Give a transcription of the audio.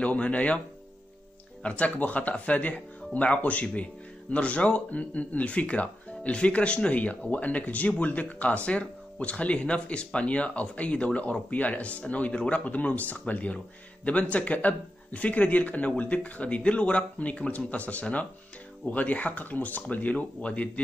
لهم هنايا ارتكبوا خطأ فادح وما عاقوش به. نرجعوا للفكرة. الفكرة شنو هي؟ هو انك تجيب ولدك قاصر وتخليه هنا في اسبانيا أو في اي دولة أوروبية على أساس انه يدير الوراق ويضمن المستقبل ديالو. دابا انت كأب الفكرة ديالك ان ولدك غادي يدير الوراق ملي يكمل 18 سنة وغادي يحقق المستقبل ديالو وغادي.